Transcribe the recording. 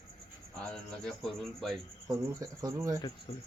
আর লাগে খরুল বাই। সরু সরু।